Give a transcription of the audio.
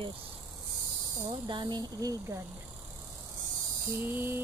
Oh, daming higad.